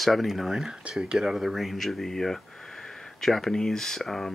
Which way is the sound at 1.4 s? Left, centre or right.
Centre.